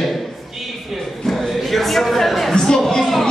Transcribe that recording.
Стоп, есть.